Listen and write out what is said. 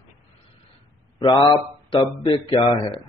प्राप्तव्य क्या है?